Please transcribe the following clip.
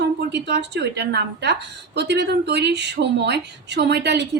সম্পর্কিত আসছে ওইটার নামটা, প্রতিবেদন তৈরির সময়টা লিখে।